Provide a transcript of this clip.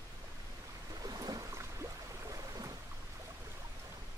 (no speech)